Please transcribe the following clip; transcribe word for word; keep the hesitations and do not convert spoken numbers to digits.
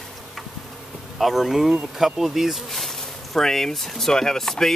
I'll remove a couple of these frames so I have a space.